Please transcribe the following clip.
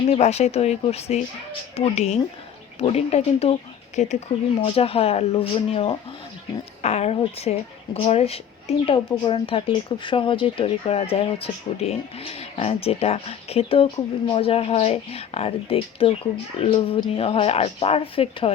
আমি বাসায় তৈরি করছি পুডিং। পুডিংটা কিন্তু খেতে খুবই মজা হয় আর লোভনীয়। আর হচ্ছে ঘরে তিনটা উপকরণ থাকলে খুব সহজেই তৈরি করা যায় হচ্ছে পুডিং, যেটা খেতেও খুবই মজা হয় আর দেখতেও খুব লোভনীয় হয় আর পারফেক্ট হয়।